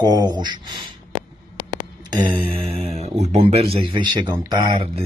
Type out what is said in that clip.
Os bombeiros às vezes chegam tarde.